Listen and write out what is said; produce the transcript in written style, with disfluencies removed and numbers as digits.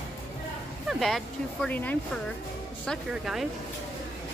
Not bad, $2.49 for a sucker, guys.